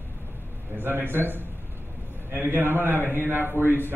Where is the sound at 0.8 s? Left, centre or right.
Right.